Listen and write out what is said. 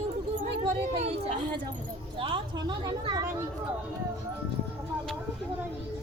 ভাই ঘরে খাইয়েছে। হ্যাঁ, যাবো যাবো। চা ছানা দানা করা হয়েছে।